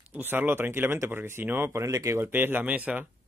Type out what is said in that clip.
usarlo tranquilamente, porque si no, ponerle que golpees la mesa.